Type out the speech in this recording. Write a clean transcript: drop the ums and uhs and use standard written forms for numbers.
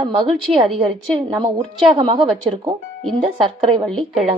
மகிழ்ச்சியை அதிகரித்து நம்ம உற்சாகமாக வச்சிருக்கோம் இந்த சர்க்கரை வள்ளி கிழங்கு.